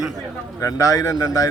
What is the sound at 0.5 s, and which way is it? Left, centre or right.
Speech, left.